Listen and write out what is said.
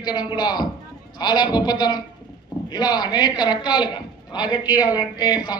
కూడా చాలా గొప్పతనం. ఇలా అనేక రకాలుగా రాజకీయాలంటే.